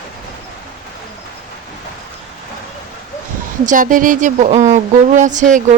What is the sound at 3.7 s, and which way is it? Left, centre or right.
Speech, right.